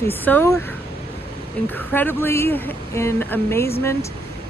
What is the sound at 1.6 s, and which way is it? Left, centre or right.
Speech, centre.